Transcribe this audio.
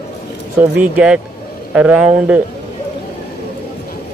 So we get around.